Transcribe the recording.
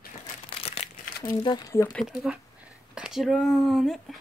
여기다 옆에다가 가지런히.